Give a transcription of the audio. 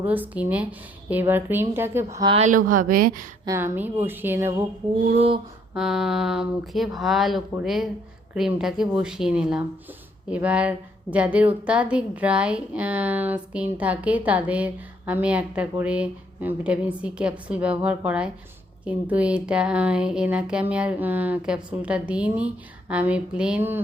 স্কিনে। এবার ক্রিমটাকে ভালোভাবে আমি বসিয়ে নেব, পুরো মুখে ভালো করে ক্রিমটাকে বসিয়ে নিলাম। এবার যাদের অত্যাধিক ড্রাই স্কিন থাকে তাদের আমি একটা করে vitamin C capsule ব্যবহার করাই, কিন্তু এটা এনাকে আমি আর ক্যাপসুলটা দিইনি, আমি প্লেন।